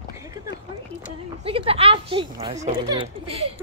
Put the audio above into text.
Look at the heart, you guys. Look at the apple. Nice over here.